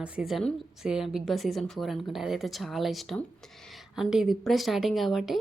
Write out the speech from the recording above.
Season, big boss season 4 అనుకుంటా, అదైతే చాలా ఇష్టం. అంటే ఇది ఇప్పుడే స్టార్టింగ్ కాబట్టి.